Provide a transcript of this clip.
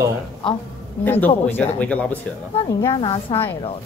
哦，你 M 的话，我应该拉不起来了。那你应该要拿 XL。